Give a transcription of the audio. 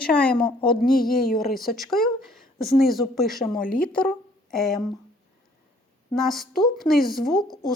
Позначаємо однією рисочкою, знизу пишемо літеру М. Наступний звук у